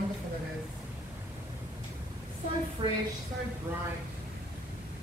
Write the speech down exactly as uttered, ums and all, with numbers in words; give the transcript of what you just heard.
Wonderful it is. So fresh, so bright.